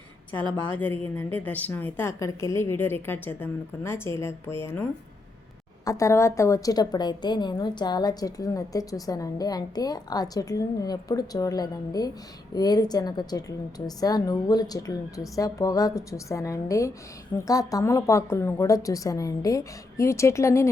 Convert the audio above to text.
చాలా బాగా జరిగిందండి దర్శనం అయితే. అక్కడికి వెళ్ళి వీడియో రికార్డ్ చేద్దాం అనుకున్నా, చేయలేకపోయాను. ఆ తర్వాత వచ్చేటప్పుడు అయితే నేను చాలా చెట్లను అయితే చూశానండి. అంటే ఆ చెట్లను నేను ఎప్పుడు చూడలేదండి. వేరుశనగ చెట్లను చూసా, నువ్వుల చెట్లను చూసా, పొగాకు చూశానండి, ఇంకా తమలపాకులను కూడా చూశానండి. ఇవి చెట్లన్నీ.